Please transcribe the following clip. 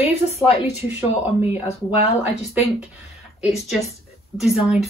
Sleeves are slightly too short on me as well. I just think it's just designed